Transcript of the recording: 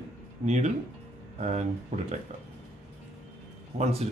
Needle and put it like that. Once it